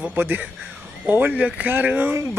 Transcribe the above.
Vou poder... Olha, caramba!